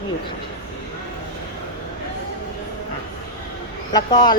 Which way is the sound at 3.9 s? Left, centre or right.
Centre.